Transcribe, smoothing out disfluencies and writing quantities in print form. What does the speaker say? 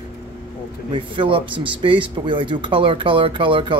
We fill up some space, but we like do color, color, color, color.